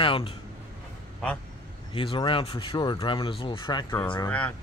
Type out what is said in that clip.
Around. Huh? He's around for sure, driving his little tractor around. Around.